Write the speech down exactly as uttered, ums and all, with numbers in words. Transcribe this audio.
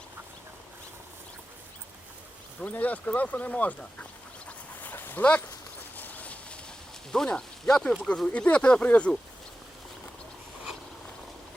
Дуня, я сказав, що не можна. Блек! Дуня, я тобі покажу. Іди, я тебе прив'яжу.